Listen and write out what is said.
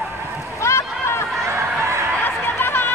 Laske vähän.